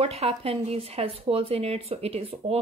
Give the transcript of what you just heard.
What happened, these has holes in it, so it is